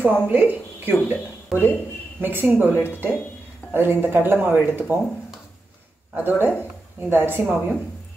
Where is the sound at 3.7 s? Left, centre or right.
Right.